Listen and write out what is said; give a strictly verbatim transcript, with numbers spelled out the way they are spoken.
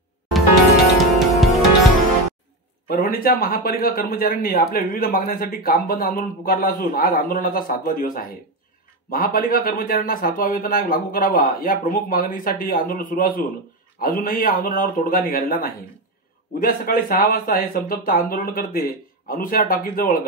परभणीच्या महापालिका कर्मचाऱ्यांनी आपल्या विविध मागण्यांसाठी काम बंद आंदोलन पुकारलं असून आज आंदोलनाचा सातवा दिवस आहे. महापालिका कर्मचाऱ्यांना सातवा वेतन आयोग लागू करावा या प्रमुख मागणीसाठी आंदोलन सुरू असून अजूनही या आंदोलनावर तोडगा निघालेला नाही. उद्या सकाळी सहा वाजता हे संतप्त आंदोलनकर्ते अनुसया टॉकीजवळ.